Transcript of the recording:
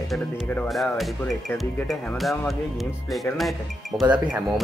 එකට දෙකකට වඩා වැඩිපුර එක දිගට හැමදාම වගේ ගේම්ස් ප්ලේ කරන අයට. මොකද අපි හැමෝම.